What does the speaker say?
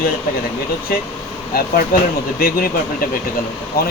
2000 টাকা থাকবে। এটা হচ্ছে পার্পলের মধ্যে, বেগুনি পার্পল টাইপের একটা কালার, অনেক।